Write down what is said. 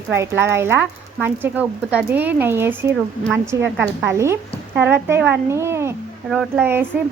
White లాగా ఇలా మంచిగా ఉబ్బుతుంది. నెయ్యి వేసి మంచిగా కలపాలి. తర్వాత ఇవన్నీ రోట్లో వేసి.